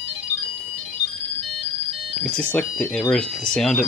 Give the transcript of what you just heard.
Is this like the error, the sound it